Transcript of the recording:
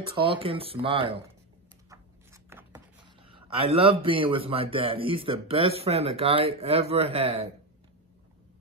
Talk and smile. I love being with my dad. He's the best friend a guy ever had.